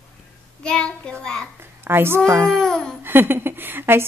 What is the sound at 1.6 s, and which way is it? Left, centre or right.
Speech, right.